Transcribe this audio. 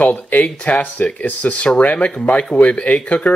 Called Eggtastic. It's the ceramic microwave egg cooker.